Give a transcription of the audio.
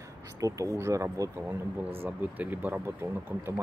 Что-то уже работало, но было забыто, либо работало на каком-то.